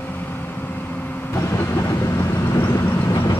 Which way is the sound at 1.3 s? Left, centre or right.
Left.